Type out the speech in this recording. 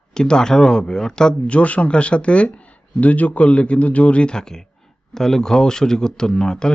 কিন্তু 18 হবে, অর্থাৎ জোড় সংখ্যার সাথে 2 যোগ করলে কিন্তু জোড়ই থাকে, তাহলে ঘ সঠিক উত্তর নয়। তাহলে।